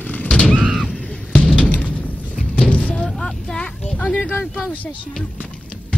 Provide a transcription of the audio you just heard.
So up there, I'm gonna go bowl session now.